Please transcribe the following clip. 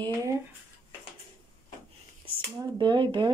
Here. Smell very, very.